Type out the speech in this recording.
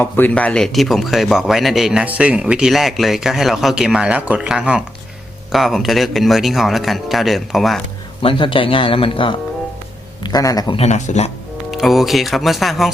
ปืน Barrett ที่ผมเคยบอกไว้นั่นเองนะ ซึ่งวิธีแรกเลยก็ให้เราเข้าเกมมาแล้วกดสร้างห้อง ก็ผมจะเลือกเป็น Burning Hall แล้วกันเจ้าเดิม เพราะว่ามันเข้าใจง่ายแล้วมันก็นั่นแหละผมถนัดสุดละ โอเคครับ เมื่อสร้างห้อง